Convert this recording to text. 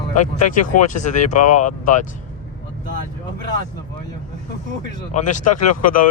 Так і хочеться тобі права віддати. Отдать, обратно, поняв. Ужас. Вони ж так легко дали.